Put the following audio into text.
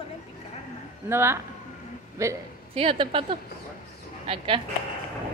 No va. Fíjate, Pato. Acá.